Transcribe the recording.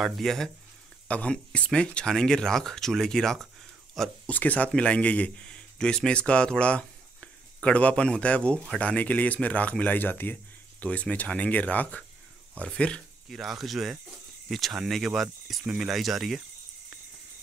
काट दिया है। अब हम इसमें छानेंगे राख, चूल्हे की राख, और उसके साथ मिलाएंगे ये जो इसमें इसका थोड़ा कड़वापन होता है वो हटाने के लिए इसमें राख मिलाई जाती है। तो इसमें छानेंगे राख और फिर की राख जो है ये छानने के बाद इसमें मिलाई जा रही है।